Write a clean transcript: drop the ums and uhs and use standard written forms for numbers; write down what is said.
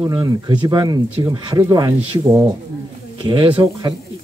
그 집안 지금 하루도 안 쉬고 계속.